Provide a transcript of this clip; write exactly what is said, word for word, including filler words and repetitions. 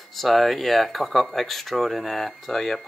So yeah, cock up extraordinaire. So yeah.